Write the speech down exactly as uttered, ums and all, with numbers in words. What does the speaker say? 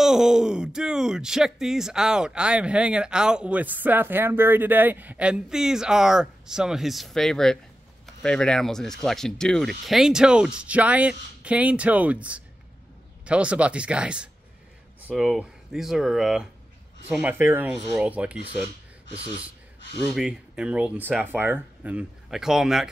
Oh, dude, check these out. I am hanging out with Seth Hanbury today, and these are some of his favorite, favorite animals in his collection. Dude, cane toads, giant cane toads. Tell us about these guys. So these are uh, some of my favorite animals in the world, like he said. This is ruby, emerald, and sapphire, and I call them that.